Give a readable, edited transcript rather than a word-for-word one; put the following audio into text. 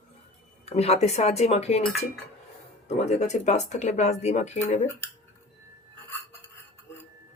আমি হাতের সাহায্যে মাখিয়ে নিচ্ছি, তোমাদের কাছে ব্রাশ থাকলে ব্রাশ দিয়ে মাখিয়ে নেবে।